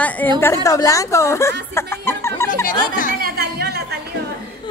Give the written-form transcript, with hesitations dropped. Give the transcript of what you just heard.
En un carrito blanco. Ah, sí me dieron. La salió, la salió.